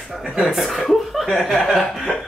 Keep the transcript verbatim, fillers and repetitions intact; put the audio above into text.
Desculpa.